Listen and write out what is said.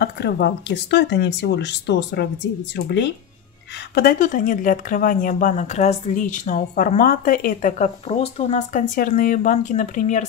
Открывалки. Стоят они всего лишь 149 рублей. Подойдут они для открывания банок различного формата. Это как просто у нас консервные банки, например,